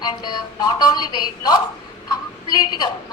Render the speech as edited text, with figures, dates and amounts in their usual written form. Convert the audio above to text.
And not only weight loss, కంప్లీట్గా.